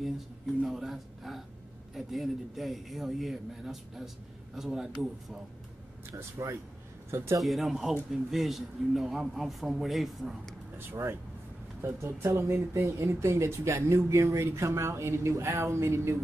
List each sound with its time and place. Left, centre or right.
0.6 s a man's voice: centre
6.1 s a man's voice: right
7.4 s a man's voice: centre
11.8 s speech: right